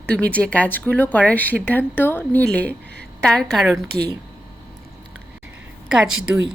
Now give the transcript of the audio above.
তুমি যে কাজগুলো করার সিদ্ধান্ত নিলে তার কারণ কি? কাজ 2।